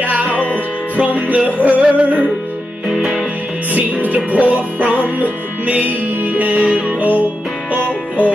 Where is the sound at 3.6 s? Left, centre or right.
Right.